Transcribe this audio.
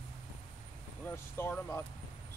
We're going to start them up.